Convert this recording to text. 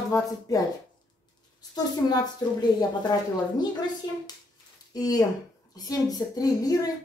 25. 117 рублей я потратила в Мигросе и 73 лиры.